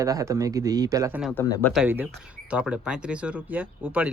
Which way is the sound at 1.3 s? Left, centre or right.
Centre.